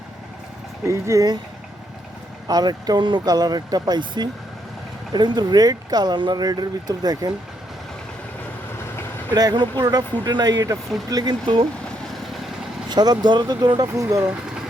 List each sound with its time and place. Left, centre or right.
0.9 s speech: right
2.5 s speech: right
9.3 s speech: right
12.9 s speech: right
13.8 s speech: right